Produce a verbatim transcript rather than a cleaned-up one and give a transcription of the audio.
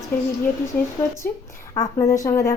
আজকের ভিডিওটি শেষ করছি। আপনাদের সঙ্গে দেখা।